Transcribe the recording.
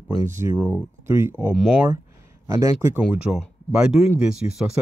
0.03 or more, and then click on withdraw. By doing this, you successfully